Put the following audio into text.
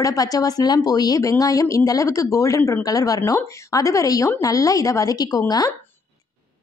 பச்சை வாசனைலாம் போய் வெங்காயம் இந்த அளவுக்கு golden brown colour வரணும். அது வரையும் நல்லா இதை வதக்கிக்கோங்க.